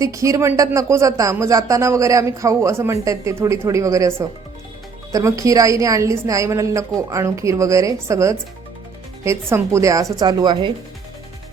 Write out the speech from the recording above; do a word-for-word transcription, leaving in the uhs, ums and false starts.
ती खीर म्हणतात नकोच आता, मग जाताना वगैरे आम्ही खाऊ असं म्हणतात ते, थोडी थोडी वगैरे असं. तर मग खीर आईने आणलीच नाही. आई म्हणाली नको आणू खीर वगैरे, सगळंच हेच संपू द्या, असं चालू आहे.